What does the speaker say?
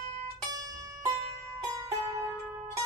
(no speech)